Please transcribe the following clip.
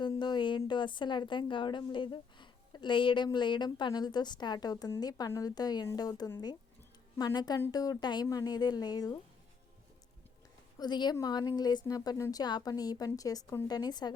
ఏంటో అస్సలు అర్థం కావడం లేదు. లేయడం లేయడం పనులతో స్టార్ట్ అవుతుంది, పనులతో ఎండ్ అవుతుంది. మనకంటూ టైం అనేది లేదు. ఉదయం మార్నింగ్ లేచినప్పటి నుంచి ఆ పని ఈ పని చేసుకుంటేనే సగం.